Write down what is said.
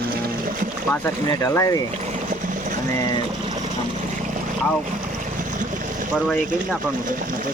5-8 minute હલાવી અને આમ આવ પરવાઈ કરી નાખવાનું છે અને પછી.